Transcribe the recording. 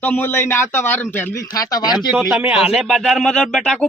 તો હું લઈને આવતા વાર ભેંદી ખાતા વાર કેટલી? એમ તો તમે હાલે બજારમાં તો બટાકું.